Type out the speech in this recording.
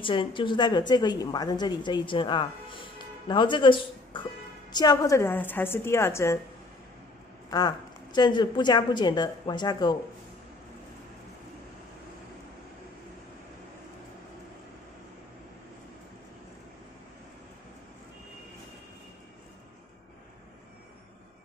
针就是代表这个引拔针这里这一针啊，然后这个记号扣这里才是第二针啊，这样子不加不减的往下勾。